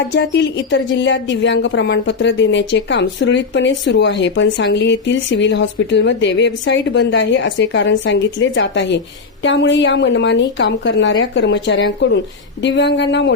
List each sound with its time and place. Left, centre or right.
0.0 s a woman's voice: left